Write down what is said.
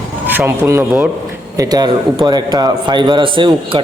সম্পূর্ণ বোর্ড। এটার উপর একটা ফাইবার আছে, উক্কা।